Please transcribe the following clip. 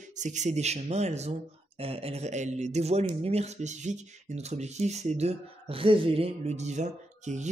C'est que c'est des chemins, elles dévoilent une lumière spécifique, et notre objectif, c'est de révéler le divin qui existe.